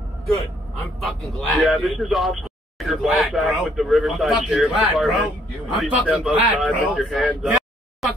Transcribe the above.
Good. I'm fucking glad. dude. Yeah, This is Officer Balsack with the Riverside Sheriff's Department. Please I'm fucking step outside glad, bro. with your hands up.